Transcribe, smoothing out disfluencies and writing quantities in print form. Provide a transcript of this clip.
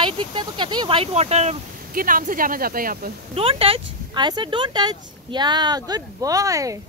White दिखता है तो कहते हैं वाइट वाटर के नाम से जाना जाता है यहाँ पर। Don't touch, I said don't touch. Yeah good boy.